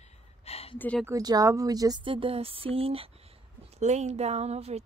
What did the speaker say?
Did a good job. We just did the scene laying down over